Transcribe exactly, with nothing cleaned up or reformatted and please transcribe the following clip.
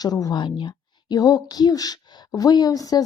Розчарування. Його ківш виявився.